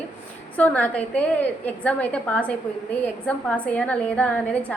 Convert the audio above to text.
So నాకైతే exam అయితే pass అయిపోయింది. ఎగ్జామ్ పాస్ అయ్యానా లేదా అనేది.